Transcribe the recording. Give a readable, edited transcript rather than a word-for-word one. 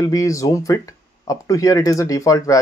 Will be zoom fit. Up to here it is the default value.